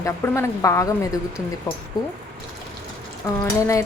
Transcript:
అప్పుడు మనకు బాగా మెదుగుతుంది పప్పు. నేనైతే.